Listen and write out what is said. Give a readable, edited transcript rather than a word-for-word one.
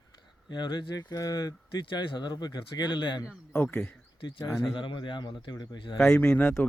Average एक 30-40 हजार रुपये खर्च केलेला आहे आम्ही. 30-40 हजारामध्ये आम्हाला तेवढे पैसे झाले. काही मेहनत.